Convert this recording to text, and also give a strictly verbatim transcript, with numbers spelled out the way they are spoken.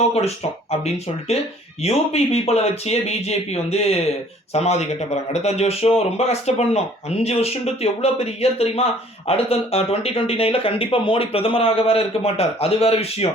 தோக்கடிச்சிட்டோம் அப்படின்னு சொல்லிட்டு யூபி பீப்புளை வச்சே பிஜேபி வந்து சமாதி கட்ட போறாங்க. அடுத்த அஞ்சு வருஷம் ரொம்ப கஷ்டப்படணும். அஞ்சு வருஷம்ன்றது எவ்வளவு பெரிய இயர் தெரியுமா? அடுத்த டுவெண்ட்டி டுவெண்ட்டி நைன்ல கண்டிப்பா மோடி பிரதமராக வேற இருக்க மாட்டார், அது வேற விஷயம்.